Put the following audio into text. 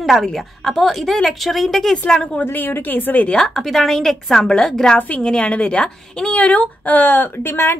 ഉണ്ടാവില്ല. അപ്പോൾ ഇത് ലക്ഷറീന്റെ കേസിലാണ് കൂടുതൽ ഈ ഒരു കേസ് വരിക. അപ്പോൾ ഇതാണ് അതിന്റെ എക്സാമ്പിൾ. ഗ്രാഫ് ഇങ്ങനെയാണ് വരിക. ഇനി ഈ ഒരു ഡിമാൻഡ്.